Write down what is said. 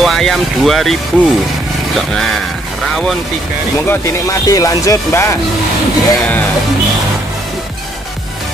Ayam 2000. Nah, rawon 3000. Monggo dinikmati, lanjut, Mbak. Nah.